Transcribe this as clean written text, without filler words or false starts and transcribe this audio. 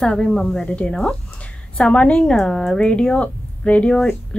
ආසාවෙන් මම වැඩට එනවා. සාමාන්‍යයෙන් රේඩියෝ.